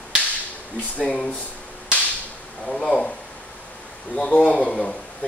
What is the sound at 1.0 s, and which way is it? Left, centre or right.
Speech, left.